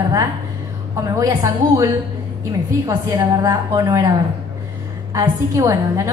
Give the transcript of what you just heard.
Verdad, o me voy a San Google y me fijo si era verdad o no era verdad. Así que bueno, la